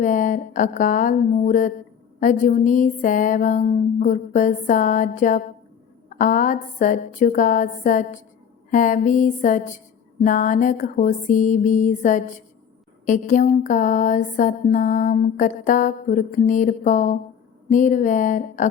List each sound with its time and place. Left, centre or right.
0.0 s music: left